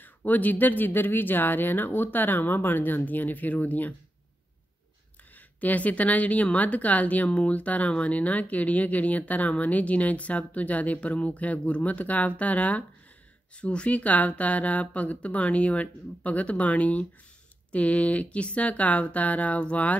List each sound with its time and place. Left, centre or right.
0.0 s speech: left
5.6 s speech: left